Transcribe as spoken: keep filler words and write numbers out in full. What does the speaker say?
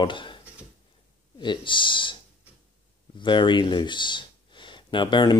It's very loose. Now, bearing in